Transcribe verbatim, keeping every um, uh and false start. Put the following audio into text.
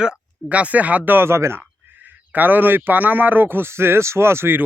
গাছে হাত দেওয়া যাবে না, কারণ ওই পানামা রোগ হচ্ছে ছোঁয়াছুঁয়ি রোগ।